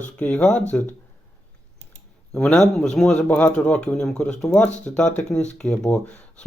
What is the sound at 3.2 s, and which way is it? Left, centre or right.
Speech, left.